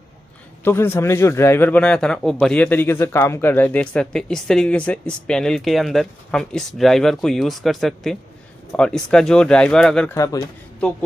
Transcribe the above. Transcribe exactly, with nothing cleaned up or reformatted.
तो फ्रेंड्स हमने जो ड्राइवर बनाया था ना वो बढ़िया तरीके से काम कर रहा है, देख सकते हैं। इस तरीके से इस पैनल के अंदर हम इस ड्राइवर को यूज़ कर सकते हैं और इसका जो ड्राइवर अगर ख़राब हो जाए तो।